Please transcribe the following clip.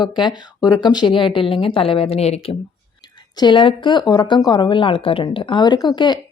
ഒക്കെ ഉറക്കം ശരിയായിട്ടില്ലെങ്കിൽ തലവേദനയായിരിക്കും. ചിലർക്ക് ഉറക്കം കുറവുള്ള ആൾക്കാരുണ്ട്. അവർക്കൊക്കെ.